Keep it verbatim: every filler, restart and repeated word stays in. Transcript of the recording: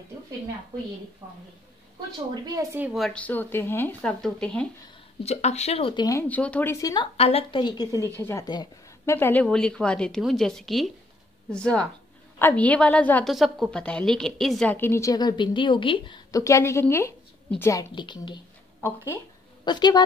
फिर मैं आपको ये लिखवाऊंगी। कुछ और भी ऐसे वर्ड्स होते हैं, शब्द होते हैं, जो अक्षर होते हैं जो थोड़ी सी ना अलग तरीके से लिखे जाते हैं। मैं पहले वो लिखवा देती हूँ, जैसे कि ज़। अब ये वाला ज़ा तो सबको पता है, लेकिन इस जा के नीचे अगर बिंदी होगी तो क्या लिखेंगे? जेड लिखेंगे। ओके, उसके बाद।